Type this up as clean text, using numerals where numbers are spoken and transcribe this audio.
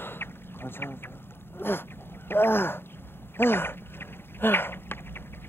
괜찮으세요?